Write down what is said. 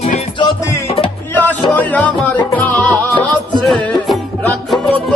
তুমি যদি আসো আমার কাছে, রাখবো।